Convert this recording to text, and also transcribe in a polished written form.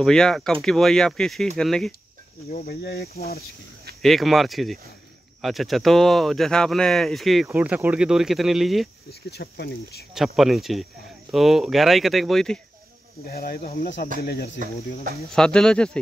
तो भैया कब की बुआई है आपकी इसकी गन्ने की? यो भैया 1 मार्च की। 1 मार्च की जी। अच्छा, तो जैसा आपने इसकी खूड़ से खूड़ की दूरी कितनी लीजिए? इसकी 56 इंच। 56 इंच जी। तो गहराई कितने की बोई थी? गहराई तो हमने 7 दिले जर्सी बो दी भैया। 7 दिले जर्सी?